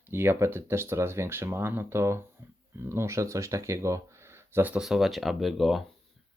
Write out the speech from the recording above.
i apetyt też coraz większy ma, no to muszę coś takiego zastosować, aby go